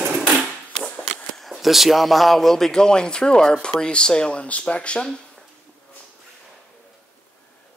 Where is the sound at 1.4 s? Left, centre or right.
Centre; by 5.1 s left.